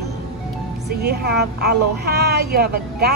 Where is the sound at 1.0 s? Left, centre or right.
Right.